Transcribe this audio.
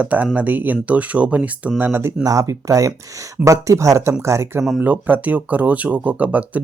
అన్నది ఎంతో శోభనిస్తుందన్నది నా అభిప్రాయం. భక్తి భారతం కార్యక్రమంలో ప్రతి ఒక్క రోజు ఒక్కొక్క భక్తుడి.